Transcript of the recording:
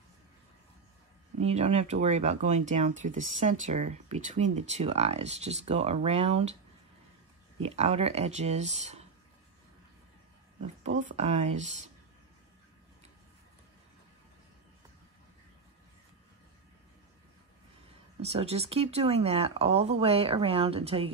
And you don't have to worry about going down through the center between the two eyes. Just go around the outer edges of both eyes. And so just keep doing that all the way around until you